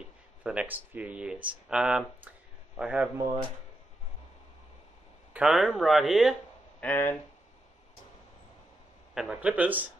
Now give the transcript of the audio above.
for the next few years. I have my comb right here and my clippers.